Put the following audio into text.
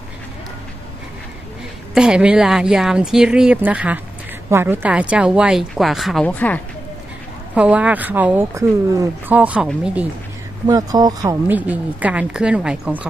แต่เวลายามที่รีบนะคะ วารุตาจะไวกว่าเขาค่ะ เพราะว่าเขาคือข้อเขาไม่ดี เมื่อข้อเขาไม่ดีการเคลื่อนไหวของเขา